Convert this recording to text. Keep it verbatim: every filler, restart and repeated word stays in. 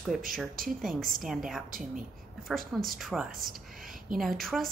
Scripture, two things stand out to me. The first one's trust. You know, trust.